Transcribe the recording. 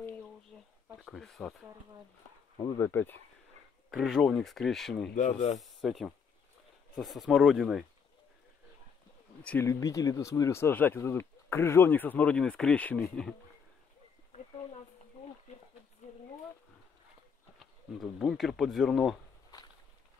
Ее уже почти Такой сад. Сорвали. Вот это опять крыжовник скрещенный. Да. С этим, со смородиной. Все любители тут, смотрю, сажать вот этот крыжовник со смородиной скрещенный. Это у нас бункер под зерно. Тут бункер под зерно.